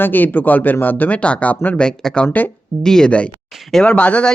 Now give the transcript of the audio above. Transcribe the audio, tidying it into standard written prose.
এই প্রকল্পের মাধ্যমে টাকা আপনার ব্যাংক অ্যাকাউন্টে দিয়ে দেয়। এবার বাজাজ।